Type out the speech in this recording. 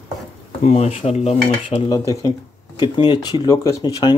माशाल्लाह माशाल्लाह, देखें कितनी अच्छी लुक है इसमें, शाइन।